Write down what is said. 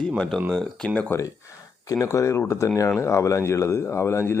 മറ്റൊന്ന് കിന്നക്കൊരൈ. കിന്നക്കൊരൈ റൂട്ടിൽ തന്നെയാണ് ആവലാഞ്ചി ഉള്ളത്. ആവലാഞ്ചിയിൽ.